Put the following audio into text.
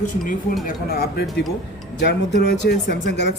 কিছু new phone এখন update দিব, যার মধ্যে রয়েছে স্যামসাং গ্যালাক্সি।